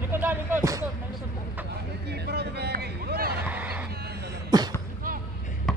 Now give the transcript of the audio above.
Likod, likod, likod.